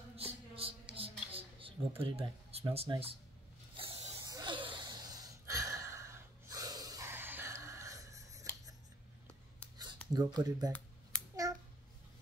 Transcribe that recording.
Go put it back. Smells nice. Go put it back. No.